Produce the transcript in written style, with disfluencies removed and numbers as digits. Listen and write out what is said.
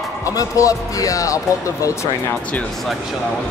I'm going to pull up the, I'll pull up the votes right now too, so I can show that one.